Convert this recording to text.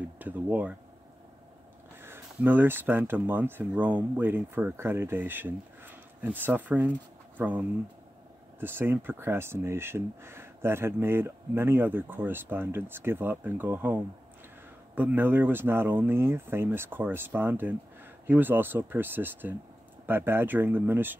To the war. Miller spent a month in Rome waiting for accreditation and suffering from the same procrastination that had made many other correspondents give up and go home. But Miller was not only a famous correspondent, he was also persistent. By badgering the